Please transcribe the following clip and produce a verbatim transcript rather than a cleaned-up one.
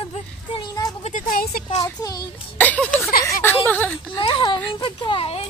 Kanina, pupunta tayo sa cottage. Maraming pagkain.